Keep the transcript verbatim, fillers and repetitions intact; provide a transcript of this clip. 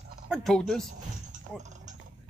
Ein totes.